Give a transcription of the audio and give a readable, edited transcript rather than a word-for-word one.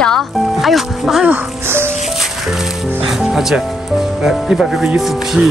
哎呦，哎呦！大姐，来，你把这个衣服披。